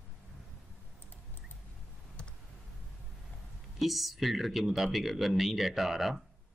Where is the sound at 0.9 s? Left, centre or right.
Left.